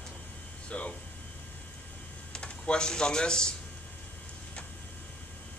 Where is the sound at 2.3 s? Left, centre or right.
Centre.